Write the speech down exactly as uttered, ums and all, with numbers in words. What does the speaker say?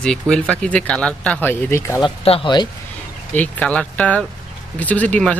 যে কোয়েল পাখি যে কালারটা হয়, এই যে কালারটা হয়, এই কালারটার কিছু কিছু ডিম আছে।